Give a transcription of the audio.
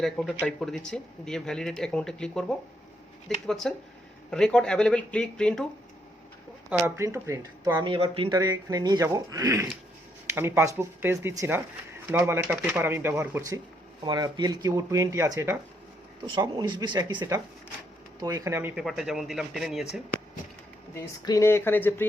অ্যাকাউন্টে টাইপ করে দিচ্ছি, দিয়ে ভ্যালিডেট অ্যাকাউন্টে ক্লিক করব। দেখতে পাচ্ছেন record available, click print to print. তো আমি এবার প্রিন্টারে এখানে নিয়ে যাব। আমি পাসবুক পেজ দিচ্ছি না, নর্মাল একটা পেপার আমি ব্যবহার করছি। আমার PLQ 20 আছে এটা, তো সব 19-20 একই সেট। তো এখানে আমি পেপারটা যেমন দিলাম, টেনে নিয়েছে। দিয়ে স্ক্রিনে এখানে যে প্রিন্ট।